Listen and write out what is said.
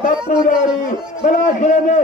پپو ڏاڙهي ملاکڙي ۾.